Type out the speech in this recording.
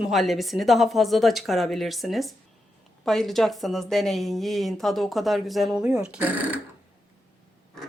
Muhallebisini daha fazla da çıkarabilirsiniz. Bayılacaksınız. Deneyin, yiyin. Tadı o kadar güzel oluyor ki.